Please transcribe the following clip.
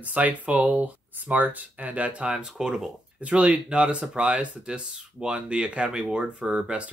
Insightful, smart, and at times quotable. It's really not a surprise that this won the Academy Award for Best